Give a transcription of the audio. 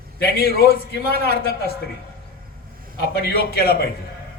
त्यांनी रोज किमान अर्धा तास तरी आपण योग केला पाहिजे.